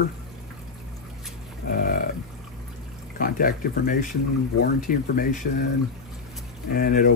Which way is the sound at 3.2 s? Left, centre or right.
Left.